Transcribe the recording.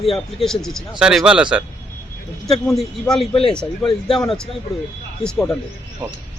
Applications ఇచ్చిన. Sir, ఇవ్వాలా sir? ఇంతకుముందు ఇవాళ ఇవ్వలేదు సార్. ఇవాళ ఇద్దామని వచ్చినా ఇప్పుడు తీసుకోవడం లేదు. ఓకే.